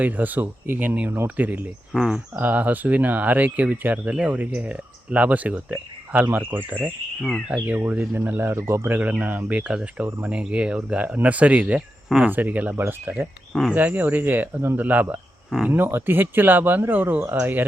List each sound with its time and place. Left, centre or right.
0.0 s speech: right
1.9 s speech: centre
2.4 s speech: right
7.2 s cricket: centre
7.8 s speech: right
9.0 s speech: right
12.7 s speech: right
15.4 s speech: centre
15.7 s speech: right